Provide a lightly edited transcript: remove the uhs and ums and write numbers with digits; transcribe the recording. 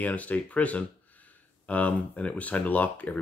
State Prison, and it was time to lock everybody.